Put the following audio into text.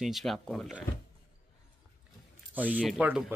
Range में आपको मिल रहा है। और ये सुपर डुपर।